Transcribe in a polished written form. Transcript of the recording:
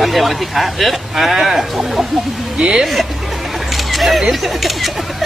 เอวไว้ที่ขาอึ๊บ ยิ้ม แลบลิ้น